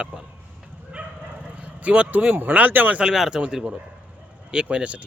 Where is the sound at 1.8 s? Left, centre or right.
Right.